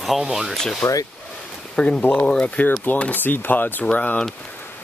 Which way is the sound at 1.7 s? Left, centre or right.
Left.